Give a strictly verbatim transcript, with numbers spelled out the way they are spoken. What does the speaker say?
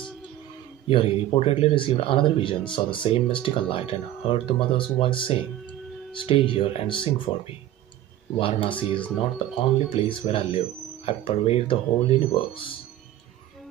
Here he reportedly received another vision, saw the same mystical light and heard the mother's voice saying, "Stay here and sing for me. Varanasi is not the only place where I live. I pervade the whole universe."